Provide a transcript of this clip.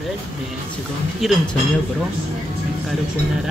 네, 지금 이른 저녁으로 까르보나라.